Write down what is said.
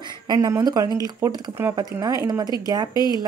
And நம்ம வந்து குழந்தைங்களுக்கு போட்டதுக்கப்புறமா பார்த்திங்கன்னா இந்த மாதிரி கேப்பே.